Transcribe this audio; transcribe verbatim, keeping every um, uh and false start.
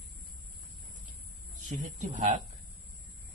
ছেষট্টি ভাগ।